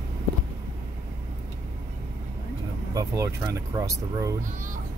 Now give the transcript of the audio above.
Buffalo trying to cross the road.